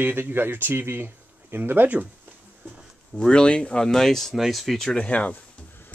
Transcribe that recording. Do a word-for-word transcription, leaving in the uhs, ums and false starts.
That you got your T V in the bedroom. Really a nice, nice feature to have.